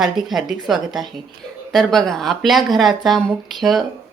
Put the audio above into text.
हार्दिक हार्दिक स्वागत आहे. तर बघा, आपल्या घराचा मुख्य